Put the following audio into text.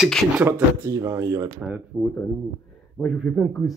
C'est qu'une tentative, hein. Il y aurait plein de fautes à nous. Moi, je vous fais plein de coups.